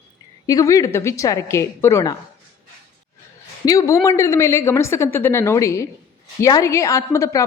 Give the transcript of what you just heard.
ಈಗ ವಿಡಿಯೋದ ವಿಚಾರಕ್ಕೆ ಬರೋಣ. ನೀವು ಭೂಮಂಡಲದ ಮೇಲೆ ಗಮನಿಸ್ತಕ್ಕಂಥದ್ದನ್ನು ನೋಡಿ, ಯಾರಿಗೆ ಆತ್ಮದ.